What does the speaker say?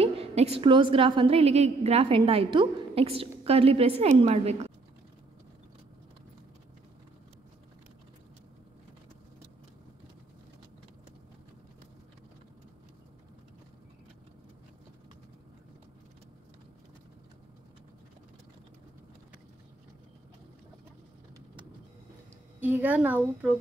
Next close graph ಅಂದರೆ ಇಲ್ಲಿಗೆ graph end ಆಯಿತು. Next curly brace end ಮಾಡಬೇಕು. ಈಗ ನಾವು.